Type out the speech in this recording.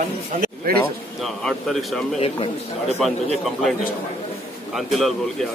हाँ, 8 तारीख शाम में 5:30 बजे कंप्लेंट है हमारे कांतिलाल बोल के।